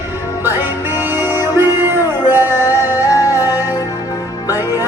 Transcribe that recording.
ไม่มีเรี่ยวแรง ไม่